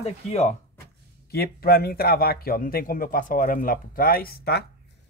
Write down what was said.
Aqui, ó, que pra mim travar aqui, ó, não tem como eu passar o arame lá por trás, tá?